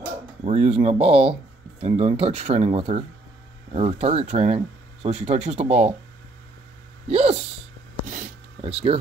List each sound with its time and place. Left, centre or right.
0.4 s speech: right
7.1 s speech: right
8.1 s a sound: right